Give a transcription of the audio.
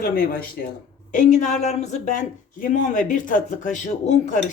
Hazırlamaya başlayalım. Enginarlarımızı ben limon ve bir tatlı kaşığı un karıştırdım.